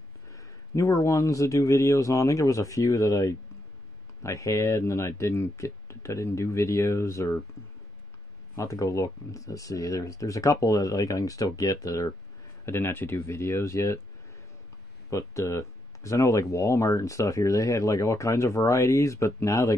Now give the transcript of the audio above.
Newer ones to do videos on. I think there was a few that I had and then I didn't do videos, or I'll have to go look. Let's see. There's a couple that like I can still get that are I didn't actually do videos yet. But because I know like Walmart and stuff here, they had like all kinds of varieties, but now they